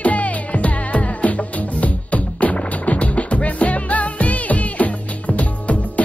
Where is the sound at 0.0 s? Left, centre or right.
Left.